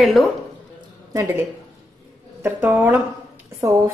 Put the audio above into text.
ഉള്ളൂ. കണ്ടില്ലേ, ഇത്രത്തോളം സോഫ്റ്റ്.